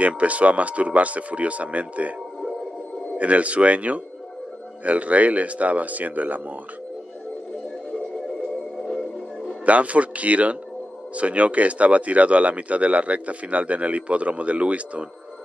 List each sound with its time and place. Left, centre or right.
0.0 s speech: right
3.2 s speech: right
8.8 s music: centre
9.7 s speech: right